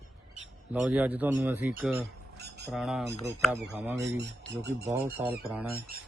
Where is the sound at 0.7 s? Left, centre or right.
Centre.